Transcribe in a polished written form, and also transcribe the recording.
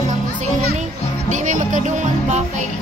Nang sige ni di may magkadungan ba kay.